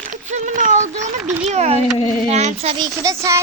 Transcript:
Kutumun olduğunu biliyorum. Evet. Ben tabii ki de.